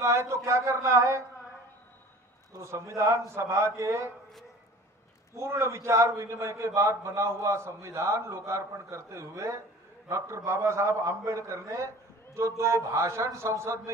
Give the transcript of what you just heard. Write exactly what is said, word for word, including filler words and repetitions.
है तो क्या करना है? तो संविधान सभा के पूर्ण विचार विनिमय के बाद बना हुआ संविधान लोकार्पण करते हुए डॉक्टर बाबा साहब आम्बेडकर ने जो दो भाषण संसद में।